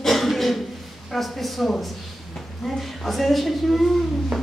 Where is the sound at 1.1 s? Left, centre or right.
Centre.